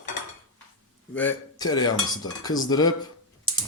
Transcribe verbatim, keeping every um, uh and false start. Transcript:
Ve tereyağımızı da kızdırıp.